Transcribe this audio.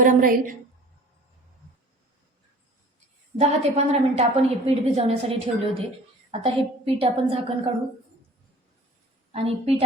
गरम राहील. 10 ते 15 मिनटं आपण हे पीठ भिजवण्यासाठी ठेवले होते. आता हे पीठ आपण झाकण काढू आणि पीठ.